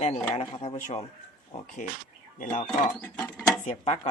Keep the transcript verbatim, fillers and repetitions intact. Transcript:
น่นแล้วนะครับท่านผู้ชม โอเค เดี๋ยวเราก็ เสียบปลั๊กก่อน